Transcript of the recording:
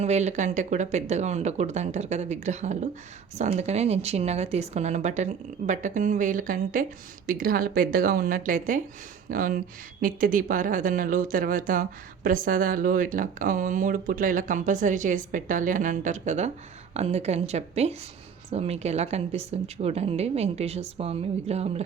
వేళ్ళ కంటే కూడా పెద్దగా ఉండకూడదు అంటారు కదా విగ్రహాలు. సో అందుకనే నేను చిన్నగా తీసుకున్నాను. బటన్ వేలు కంటే విగ్రహాలు పెద్దగా ఉన్నట్లయితే నిత్య దీపారాధనలు, తర్వాత ప్రసాదాలు ఇట్లా 3 పూట్ల ఇలా కంపల్సరీ చేసి పెట్టాలి అని అంటారు కదా, అందుకని చెప్పి. సో మీకు ఎలా కనిపిస్తుంది చూడండి వెంకటేశ్వర స్వామి విగ్రహం.